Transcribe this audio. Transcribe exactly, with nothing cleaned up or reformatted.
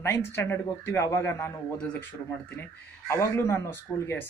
Ninth ಸ್ಟ್ಯಾಂಡರ್ಡ್ಗೆ ಹೋಗ್ತೀವಿ, ಆವಾಗ ನಾನು ಓದೋದಕ್ಕೆ ಶುರು ಮಾಡ್ತೀನಿ. ಆವಾಗಲೂ ನಾನು ಸ್ಕೂಲ್ಗೆ.